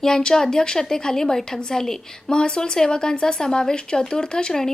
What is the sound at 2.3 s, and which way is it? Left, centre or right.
A woman's voice, left.